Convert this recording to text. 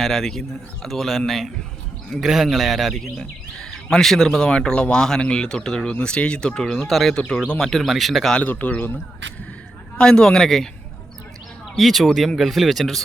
ആരാധിക്കുന്നു, അതുപോലെ തന്നെ ഗ്രഹങ്ങളെ ആരാധിക്കുന്നു, മനുഷ്യനിർമ്മിതമായിട്ടുള്ള വാഹനങ്ങളിൽ തൊട്ട് തൊഴുന്നു, സ്റ്റേജിൽ തൊട്ട് തൊഴുന്നു, തറയെ തൊട്ട് തൊഴുന്നു, മറ്റൊരു മനുഷ്യന്റെ കാല് തൊട്ട് തൊഴുന്നു. അതെന്തോ അങ്ങനെയൊക്കെ? ഈ ചോദ്യം ഗൾഫിൽ വെച്ചെന്റെ ഒരു